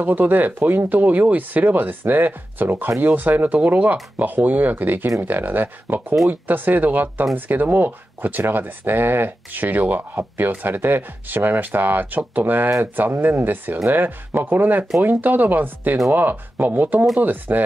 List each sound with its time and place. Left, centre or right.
0.0 s speech: right